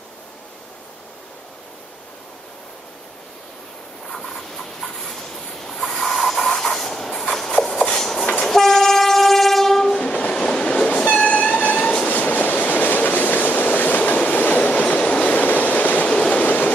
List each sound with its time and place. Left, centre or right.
4.3 s train: centre
10.3 s train: left
11.1 s train: left